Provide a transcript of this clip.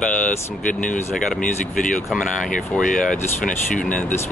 Some good news. I got a music video coming out here for you. I just finished shooting it this